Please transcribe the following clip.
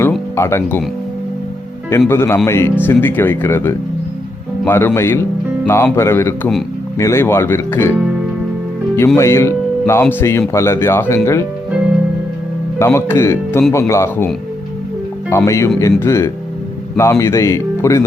அடங்கும் என்பது நம்மை சிந்திக்க வைக்கிறது. மறுமையில் நாம் பெறவிருக்கும் நிலை வாழ்விற்கு இம்மையில் நாம் செய்யும் பல தியாகங்கள் நமக்கு துன்பங்களாகவும் அமையும் என்று நாம் இதை புரிந்து.